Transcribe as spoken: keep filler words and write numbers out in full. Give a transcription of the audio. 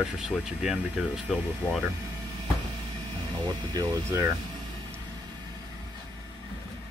Pressure switch again because it was filled with water. I don't know what the deal is there.